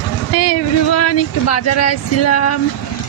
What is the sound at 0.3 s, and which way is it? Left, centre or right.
Speech, left.